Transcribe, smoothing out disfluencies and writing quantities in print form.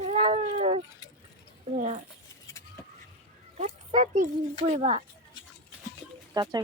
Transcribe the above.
কাঁচা। কাঁচা।